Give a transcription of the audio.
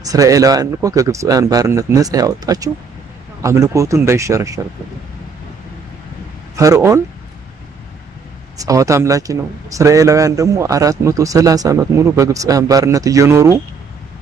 እስራኤላውያን እኮ ከግብፃውያን ባርነት ነፃ ያወጣቸው አምልኮቱ እንዳይሸረሸርበት። ፈርዖን ጣዖት አምላኪ ነው። እስራኤላውያን ደግሞ 430 ዓመት ሙሉ በግብፃውያን ባርነት እየኖሩ።